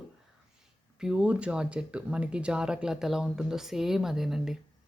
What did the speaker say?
Pure georgette, మనకి Zara cloth ఎలా ఉంటుందో సేమ్ అదేనండి.